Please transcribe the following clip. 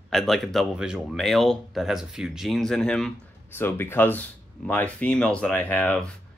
I'd like a double visual male that has a few genes in him. So because my females that I have